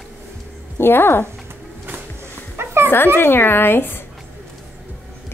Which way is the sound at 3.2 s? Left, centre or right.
Left.